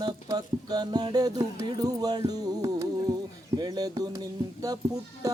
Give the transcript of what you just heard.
ಪಕ್ಕ ನಡೆದು ಬಿಡುವಳು, ಬೆಳೆದು ನಿಂತ ಪುಟ್ಟ.